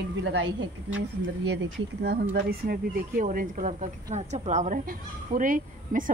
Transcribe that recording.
भी लगाई है, कितनी सुंदर। ये देखिए कितना सुंदर, इसमें भी देखिए ऑरेंज कलर का कितना अच्छा फ्लावर है पूरे में।